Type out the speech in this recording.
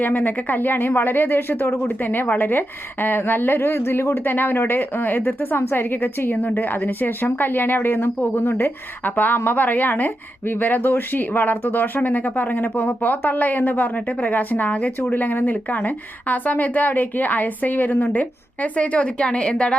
എന്നൊക്കെ കല്യാണിയും വളരെ ദേഷ്യത്തോടു കൂടി തന്നെ വളരെ നല്ലൊരു ഇതിൽ കൂടി തന്നെ അവനോട് എതിർത്ത് സംസാരിക്കുകയൊക്കെ ചെയ്യുന്നുണ്ട്. അതിനുശേഷം കല്യാണി അവിടെ നിന്നും പോകുന്നുണ്ട്. അപ്പോൾ ആ അമ്മ പറയാണ്, വിവരദോഷി, വളർത്തുദോഷം എന്നൊക്കെ പറഞ്ഞിങ്ങനെ പോകുമ്പോൾ പോ തള്ള എന്ന് പറഞ്ഞിട്ട് പ്രകാശൻ ആകെ ചൂടിൽ അങ്ങനെ നിൽക്കാണ്. ആ സമയത്ത് അവിടേക്ക് SI വരുന്നുണ്ട്. SI ചോദിക്കാണ്, എന്താടാ?